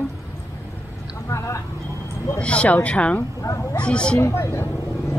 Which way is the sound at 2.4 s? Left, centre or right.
Centre.